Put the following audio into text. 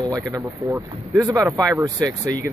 Like a number 4. This is about a 5 or 6, so you can